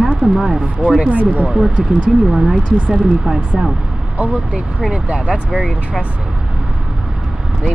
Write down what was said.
Half a mile, Ford keep right at the Explorer. fork to continue on I-275 South. Oh, look, they printed that. That's very interesting. They